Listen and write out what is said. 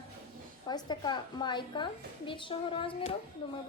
Ось така майка більшого розміру. Думаю,